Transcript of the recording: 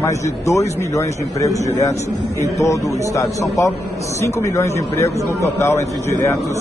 Mais de 2 milhões de empregos diretos em todo o estado de São Paulo, 5 milhões de empregos no total entre diretos.